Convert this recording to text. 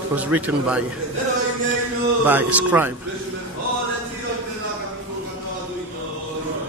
Was written by a scribe.